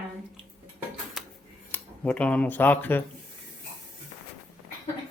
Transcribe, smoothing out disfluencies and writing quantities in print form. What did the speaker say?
વટાણાનું શાક છે.